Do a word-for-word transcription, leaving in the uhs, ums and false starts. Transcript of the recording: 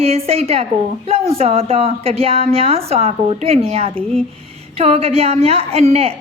စိတ်ဓာတ်ကိုလှုံ့ဆော်သောကဗျာများစွာကိုတွေ့မြင်ရသည်။ထိုကဗျာများအနက်။